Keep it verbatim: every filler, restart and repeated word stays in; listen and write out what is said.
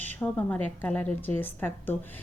সব আমার এক কালারের ড্রেস থাকতো।